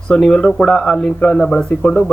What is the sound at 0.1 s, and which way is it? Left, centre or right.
A man's voice, centre.